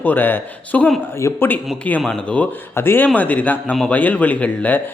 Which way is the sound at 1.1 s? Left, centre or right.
Left.